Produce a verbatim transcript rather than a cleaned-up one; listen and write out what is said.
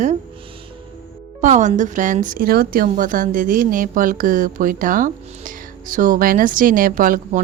அப்பா வந்து ஃப்ரெண்ட்ஸ் இருபத்தி ஒம்போதாந்தேதி நேபாளுக்கு போயிட்டா. ஸோ வெனஸ்டே நேபாளுக்கு போன.